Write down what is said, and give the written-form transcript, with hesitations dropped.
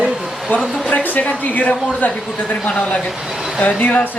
परंतु प्रेक्षकांची हिरमोड झाली कुठेतरी म्हणावं लागेल. निराशा.